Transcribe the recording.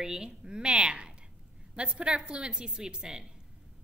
Mad. Let's put our fluency sweeps in.